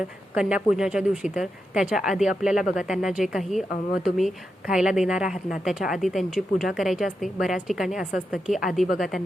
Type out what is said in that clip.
कन्यापूजनाच्या दिवशी तर त्याच्या आधी आपल्याला बघा त्यांना जे काही तुम्ही खायला देणार आहात ना, त्याच्या आधी त्यांची पूजा करायची असते. बऱ्याच ठिकाणी असं असतं की आधी बघा त्यांना.